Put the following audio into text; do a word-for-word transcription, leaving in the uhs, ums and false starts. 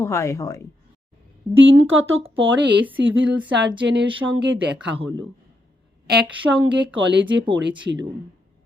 হয় হয়। দিনকতক পরে সিভিল সার্জেনের সঙ্গে দেখা হলো। একসঙ্গে কলেজে পড়েছিলুম।